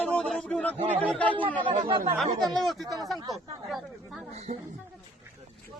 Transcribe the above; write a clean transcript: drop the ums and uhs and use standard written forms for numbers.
रोज रोज घेऊ नका, कोणी काही काय बोलू नका. आम्ही त्यांना व्यवस्थित त्यांना सांगतो.